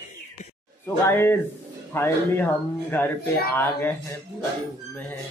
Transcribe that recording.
तो guys finally हम घर पे आ गए हैं, पूरा दिन घूमे हैं।